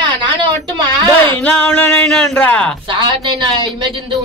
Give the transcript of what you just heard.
நானும் வரட்டுமா? டேய், என்ன அவ்வளோ நைனான்றா? சார் நைனா, இமேஜ்.